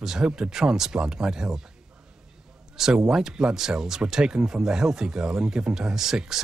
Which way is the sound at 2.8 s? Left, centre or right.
Centre.